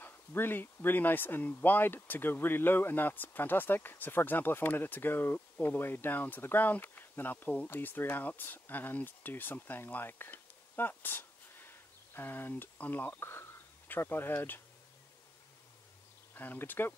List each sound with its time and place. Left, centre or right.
0.0 s speech: left
16.3 s speech: left